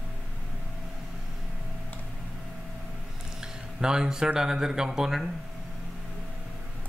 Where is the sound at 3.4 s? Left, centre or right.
Centre.